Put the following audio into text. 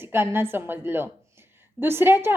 रसिकांना समजलं. दुसऱ्याच्या.